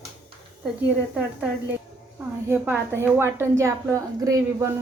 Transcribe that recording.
तर जिरे तडतडले. हे पहा, आता हे वाटण जे आपलं ग्रेव्ही बनवून.